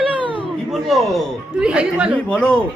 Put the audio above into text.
কি বলবো? তুমি হেভি বলো। তুমি বলো।